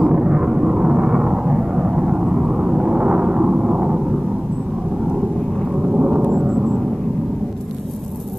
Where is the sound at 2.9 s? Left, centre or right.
Right.